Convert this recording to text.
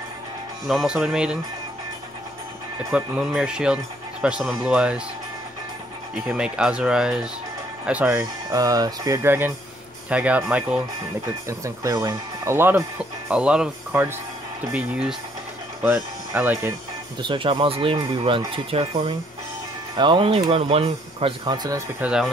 Normal summon Maiden, equip Moon Mirror Shield, special summon Blue Eyes. You can make Azure-Eyes, I'm sorry, Spear Dragon, tag out Michael, make an instant Clearwing. A lot of cards to be used, but I like it. To search out Mausoleum, we run 2 Terraforming. I only run 1 Cards of Consonance because I only